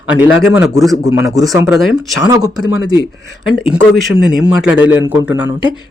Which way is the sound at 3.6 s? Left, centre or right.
Centre.